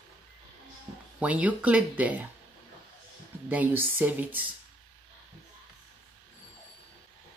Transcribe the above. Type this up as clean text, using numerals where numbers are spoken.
When you click there, then you save it.